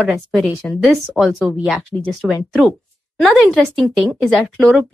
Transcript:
Respiration. This also we actually just went through. Another interesting thing is that